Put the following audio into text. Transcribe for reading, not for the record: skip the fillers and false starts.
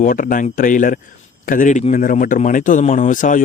Water tank, trailer, கதிரடிக்கும் இயந்திரம் மற்றும் அனைத்து விதமான விவசாய.